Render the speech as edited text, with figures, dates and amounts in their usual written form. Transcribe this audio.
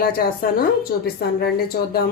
ఎలా చేస్తానో చూపిస్తాను, రండి చూద్దాం.